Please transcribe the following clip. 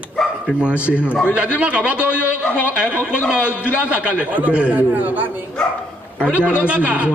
Ìmọ̀ ṣe hàn. Ìjà tí mọ̀kà bá tó yó fọ ẹ̀kọ́ kó tó máa ju láǹsà kalẹ̀. Bẹ́ẹ̀ ni o. Ajá lọ sí ìlú.